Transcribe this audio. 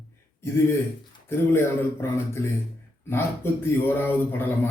இதுவே திருவிளையாடல் புராணத்திலே 41வது படலமாக.